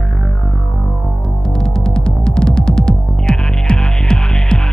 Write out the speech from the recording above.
(no speech)